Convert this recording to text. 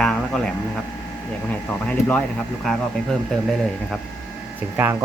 ลางแล้วก็แหลมนะครับแยกมาให้ต่อมาให้เรียบร้อยนะครับ ลูกค้าก็ไปเพิ่มเติมได้เลยนะครับ ถึงกลางก็